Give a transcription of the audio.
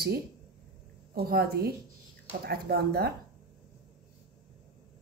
وهذه قطعة بانذر.